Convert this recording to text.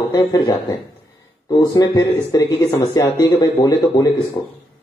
होते हैं, फिर जाते हैं। तो उसमें फिर इस तरीके की समस्या आती है कि भाई बोले तो बोले किसको।